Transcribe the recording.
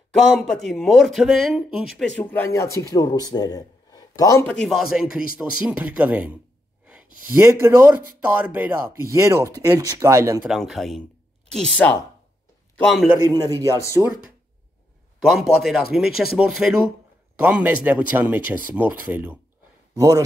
Կամ պտի մորթվեն, ինչպես ուկրաինացիքն ու ռուսները, կամ պտի վազեն Քրիստոսին փրկվեն։ Երկրորդ տարբերակ, երրորդ, էլ չկա այլընտրանքային։ Կիսա, կամ լրիվ նվիրյալ սուրբ, կամ պատերազմի մեջ ես մորթվելու, կամ մեծ նեղության մեջ ես մորթվելու։ Որոշ։